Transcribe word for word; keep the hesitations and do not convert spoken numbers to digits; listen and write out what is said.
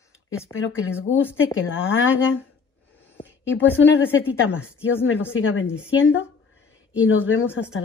Espero que les guste, que la hagan. Y pues una recetita más. Dios me lo siga bendiciendo. Y nos vemos hasta la